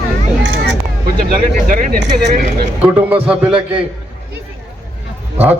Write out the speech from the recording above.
కొంచెం జరగండి, జరగండి, వెనక జరగండి. కుటుంబ సభ్యులకి.